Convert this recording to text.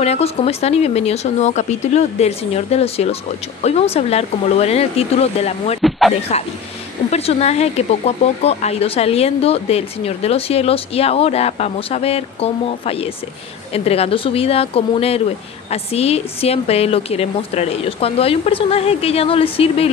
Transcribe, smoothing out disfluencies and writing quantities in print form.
Maníacos, ¿cómo están? Y bienvenidos a un nuevo capítulo del Señor de los Cielos 8. Hoy vamos a hablar, como lo ven en el título, de la muerte de Javi, un personaje que poco a poco ha ido saliendo del Señor de los Cielos y ahora vamos a ver cómo fallece, entregando su vida como un héroe. Así siempre lo quieren mostrar ellos. Cuando hay un personaje que ya no les sirve y